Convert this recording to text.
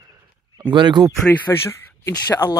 I'm gonna go pray Fajr, inshallah.